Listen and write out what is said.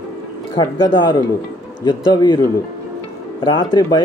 ఖడ్గదారులు, యుద్ధవీరులు. రాత్రి.